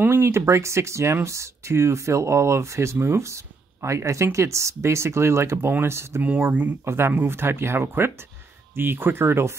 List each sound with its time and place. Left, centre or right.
0.0 s speech: right
6.2 s speech: right
6.8 s speech: right